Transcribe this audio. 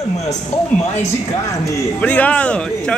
Ou mais de carne. Obrigado. Tchau.